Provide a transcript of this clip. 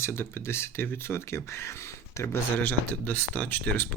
До 50%. Треба заряджати до 100 4,5.